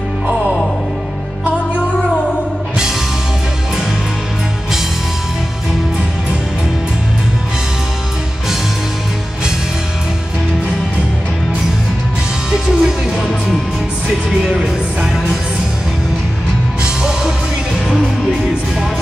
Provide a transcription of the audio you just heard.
All on your own. Did you really want to sit here in silence? Or could it be that brooding is part